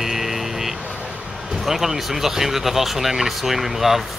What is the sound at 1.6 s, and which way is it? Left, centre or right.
Speech, centre.